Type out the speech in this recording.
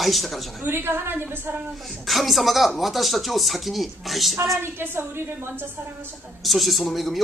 愛したからじゃない。 우리가 하나님을 사랑한 것이 아니라 神様が私たちを先に愛してくださ 하나님께서 우리를 먼저 사랑하셨다는 そしてその恵み。